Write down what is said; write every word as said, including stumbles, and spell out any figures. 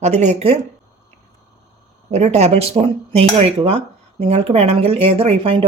അതിലേക്ക് ഒരു table spoon നെയ്യ് ഒഴിക്കുക. നിങ്ങൾക്ക് വേണമെങ്കിൽ ഏത് റീഫൈൻഡ്.